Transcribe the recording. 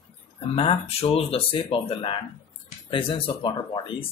A map shows the shape of the land, presence of water bodies.